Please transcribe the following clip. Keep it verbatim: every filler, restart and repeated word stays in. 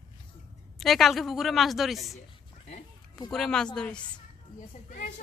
এই কালকে পুকুরে মাছ ধরিস, পুকুরে মাছ ধরিস।